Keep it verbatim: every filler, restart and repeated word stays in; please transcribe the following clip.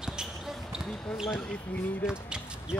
Three-point line if we need it.